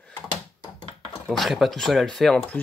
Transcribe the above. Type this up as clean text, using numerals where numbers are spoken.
Donc je serai pas tout seul à le faire en plus.